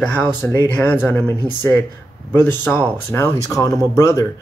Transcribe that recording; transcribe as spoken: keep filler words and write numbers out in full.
The house and laid hands on him, and he said, Brother Saul. So now he's calling him a brother.